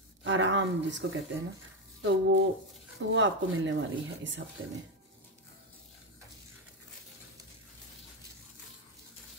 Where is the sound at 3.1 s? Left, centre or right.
Right.